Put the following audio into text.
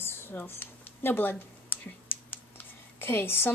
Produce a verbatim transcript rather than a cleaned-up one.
So, no blood. Okay, some.